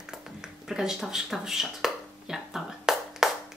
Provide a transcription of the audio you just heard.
Por acaso isto estava fechado. Já, estava.